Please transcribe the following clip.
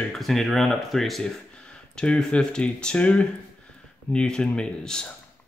Because we need to round up to 3SF. 252 Newton meters.